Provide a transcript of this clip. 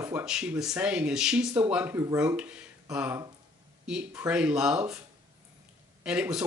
What she was saying is she's the one who wrote Eat, Pray, Love, and it was a